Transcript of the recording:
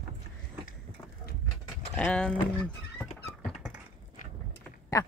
And yeah.